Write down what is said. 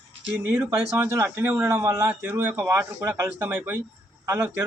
ఈ నీరు 10 సంవత్సరాలు అట్టనే ఉండడం వల్ల చెరువు యొక్క వాటర్ కూడా కలుషితం అయిపోయి అందులో చెరువు.